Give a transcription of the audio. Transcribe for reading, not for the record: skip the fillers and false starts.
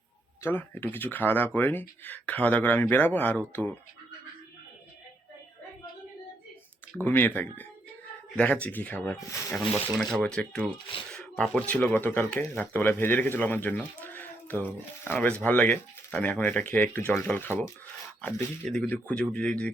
চলো একটু কিছু খাওয়া দাওয়া করে নিই, খাওয়া দাওয়া করে আমি বেরাবো, আর ও তো ঘুমিয়ে থাকবে। দেখাচ্ছি কি খাবো এখন। এখন বর্তমানে খাবো হচ্ছে একটু পাঁপড় ছিল গতকালকে রাত্রেবেলা ভেজে রেখেছিল আমার জন্য, তো আমার বেশ ভালো লাগে। আমি এখন এটা খেয়ে একটু জল টল খাবো, আর দেখি এদিক ওদিক খুঁজে খুঁজে যদি।